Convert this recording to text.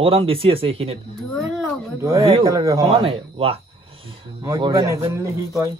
অৱদান বেছি আছে এইখিনিত? দুয়োৰে একেলগে সমানে। বাহ। মই কিবা নেজানিলে সি কয়।